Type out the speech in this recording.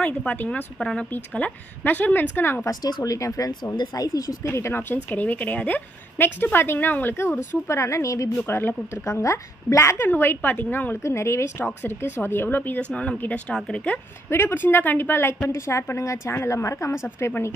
இது பார்த்தீங்கன்னா சூப்பரான பீச் கலர். மெஷர்மெண்ட்ஸ்க்கு நாங்கள் ஃபஸ்ட்டே சொல்லிட்டேன் ஃப்ரெண்ட்ஸ். ஸோ வந்து சைஸ் இஷ்யூஸ்க்கு ரிட்டன் ஆப்ஷன்ஸ் கிடையவே கிடையாது. நெக்ஸ்ட் பார்த்தீங்கன்னா உங்களுக்கு ஒரு சூப்பரான நேவி ப்ளூ கலரில் கொடுத்துருக்காங்க. Black and white பார்த்தீங்கன்னா உங்களுக்கு நிறையவே ஸ்டாக்ஸ் இருக்குது. ஸோ அது எவ்வளோ பீசஸ்னாலும் நம்மக்கிட்ட ஸ்டாக் இருக்குது. வீடியோ பிடிச்சிருந்தா கண்டிப்பாக லைக் பண்ணிட்டு ஷேர் பண்ணுங்கள். சேனலை மறக்காமல் சப்ஸ்கிரைப் பண்ணி.